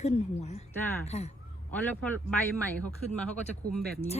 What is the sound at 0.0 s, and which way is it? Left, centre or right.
A woman's voice, left.